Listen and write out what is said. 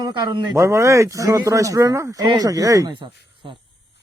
কারণ নেই। ভয় ভয়, এই শোনো, তোরা স্টুডেন্ট না? সমস্যা কি? এই স্যার।